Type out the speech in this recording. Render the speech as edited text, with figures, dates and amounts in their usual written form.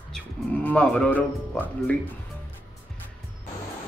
ചുമ്മാ ഓരോരോ വള്ളി.